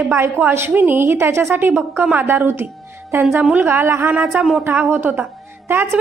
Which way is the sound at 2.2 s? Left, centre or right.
Right.